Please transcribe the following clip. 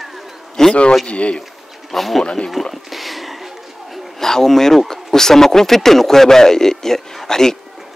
Ese wowe wagiyeyo uramubona nibura? Ntawe muheruka, gusa amakuru mfite ni uko yaba ari.